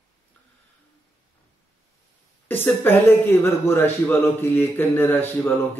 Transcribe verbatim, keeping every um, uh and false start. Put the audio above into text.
इससे पहले कि वर्गो राशि वालों के लिए, कन्या राशि वालों के।